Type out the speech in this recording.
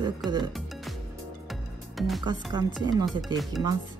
くるくる動かす感じでのせていきます。